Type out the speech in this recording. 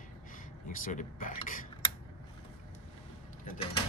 Insert it back. And then.